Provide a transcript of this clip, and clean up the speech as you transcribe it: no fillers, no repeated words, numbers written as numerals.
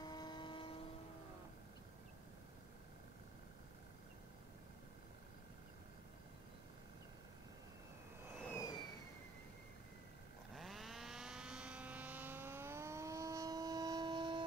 (no speech)